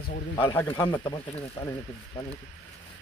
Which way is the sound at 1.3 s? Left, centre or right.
Centre.